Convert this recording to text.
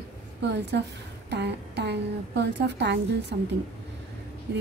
Pearls of tangle something. ఇది.